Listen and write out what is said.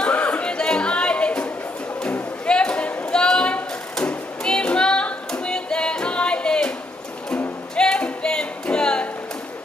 With their eyelids, drip and die. Came up with their eyelids, drip and die.